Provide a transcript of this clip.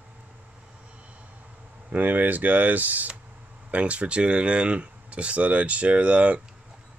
Anyways, guys, thanks for tuning in. Just thought I'd share that.